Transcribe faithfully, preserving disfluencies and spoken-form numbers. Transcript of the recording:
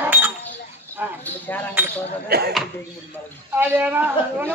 அதேதான்.